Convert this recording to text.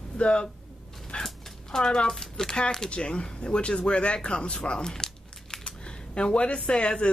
The part off the packaging, which is where that comes from. And what it says is